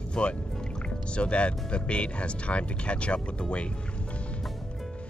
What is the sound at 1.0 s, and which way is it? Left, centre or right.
Speech, left.